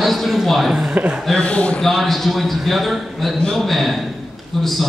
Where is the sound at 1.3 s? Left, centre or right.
Left.